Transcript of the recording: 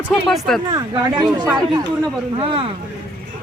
खूप असतात. ना गाड्या पार्किंग पूर्ण भरून. हा.